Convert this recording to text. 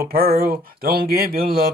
Pearl. Don't give your love.